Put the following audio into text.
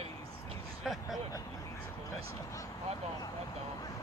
He's good. He needs to listen. Pardon, pardon.